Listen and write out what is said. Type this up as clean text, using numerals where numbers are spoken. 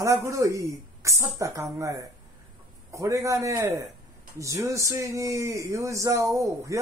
腹黒い腐った考え、これがね、純粋にユーザーを増や